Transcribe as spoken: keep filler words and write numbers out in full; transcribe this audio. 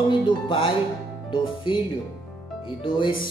Nome do Pai, do Filho e do Espírito.